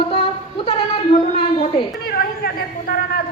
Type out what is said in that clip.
প্রতারণার ঘটনা ঘটে। রোহিঙ্গাদের প্রতারণার।